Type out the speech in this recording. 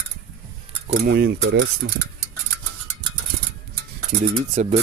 Кому інтересно, дивіться, беріть.